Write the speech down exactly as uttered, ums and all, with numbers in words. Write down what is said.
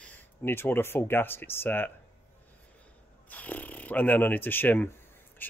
I need to order a full gasket set, and then I need to shim, shim.